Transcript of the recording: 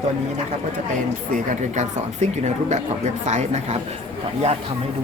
ตัวนี้นะครับก็จะเป็นสื่อการเรียนการสอนซึ่งอยู่ในรูปแบบของเว็บไซต์นะครับ ขออนุญาตทำให้ดู